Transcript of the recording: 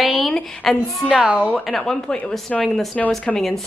Rain and snow, and at one point it was snowing and the snow was coming in.